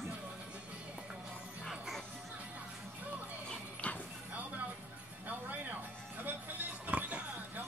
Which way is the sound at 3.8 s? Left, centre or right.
Left.